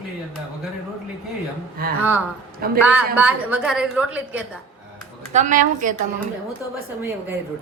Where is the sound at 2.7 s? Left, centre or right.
Centre.